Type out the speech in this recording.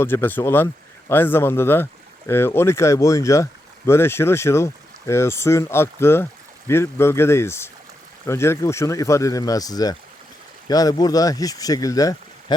Cephesi olan, aynı zamanda da 12 ay boyunca böyle şırıl şırıl suyun aktığı bir bölgedeyiz. Öncelikle şunu ifade edeyim ben size. Yani burada hiçbir şekilde.